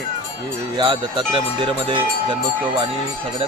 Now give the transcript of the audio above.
या दत्तात्रय मंदिरामध्ये जन्मोत्सव आणि सगळ्यात.